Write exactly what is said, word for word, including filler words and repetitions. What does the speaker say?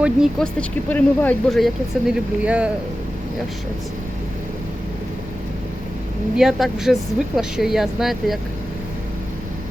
Одній косточки перемивають. Боже, як я це не люблю. Я, я в шоці. Я так вже звикла, що я, знаєте, як.